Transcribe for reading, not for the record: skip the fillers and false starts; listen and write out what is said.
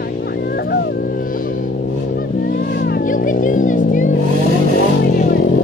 You can do this, dude.